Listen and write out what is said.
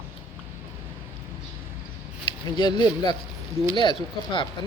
อย่าลืมรักดูแลสุขภาพ